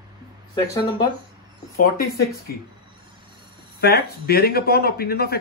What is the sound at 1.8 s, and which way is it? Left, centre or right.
Speech, left.